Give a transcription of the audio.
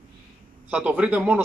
Θα το βρείτε μόνο.